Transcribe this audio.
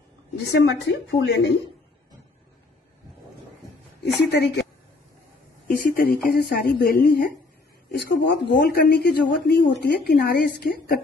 जिससे मठरी फूले नहीं। इसी तरीके से सारी बेलनी है। इसको बहुत गोल करने की जरूरत नहीं होती है, किनारे इसके।